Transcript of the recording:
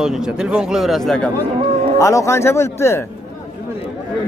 Telefon qilaverasizlar akamizga. Alo qancha bo'libdi?